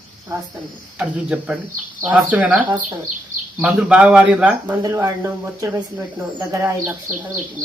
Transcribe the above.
వాస్తవం. అటు చూసి చెప్పండి, వాస్తవేనా? వాస్తవం. మందులు బాగా వాడినరా? మందులు వాడినాం, బొచ్చడు పైసలు పెట్టినాం, దగ్గర 5 లక్షల దాకా పెట్టినాం.